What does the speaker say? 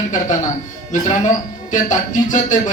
करताना मित्रांनो, ते ताकदीचं ते.